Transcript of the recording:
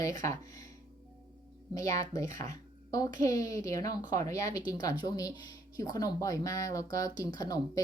เลยค่ะ ไม่ยากเลยค่ะ โอเค เดี๋ยวน้องขออนุญาตไปกินก่อนช่วงนี้ หิวขนมบ่อยมาก แล้วก็กินขนมเป็น